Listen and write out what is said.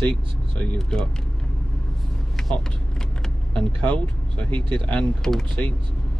Seats, so you've got hot and cold, so heated and cooled seats.